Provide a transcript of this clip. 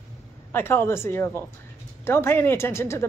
I call this a Yeoval. Don't pay any attention to the